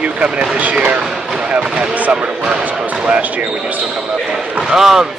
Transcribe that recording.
You coming in this year, haven't had the summer to work as opposed to last year when you're still coming up.